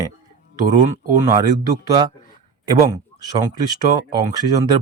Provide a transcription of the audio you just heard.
তরুণ ও নারী উদ্যোক্তা এবং সংশ্লিষ্ট অংশীজনদের।